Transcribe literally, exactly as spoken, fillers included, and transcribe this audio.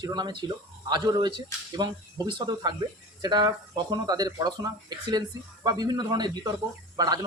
শিরোনামে ছিল, আজও রয়েছে এবং ভবিষ্যতেও থাকবে। সেটা কখনও তাদের পড়াশোনা, এক্সিলেন্সি বা বিভিন্ন ধরনের বিতর্ক বা রাজনৈতিক।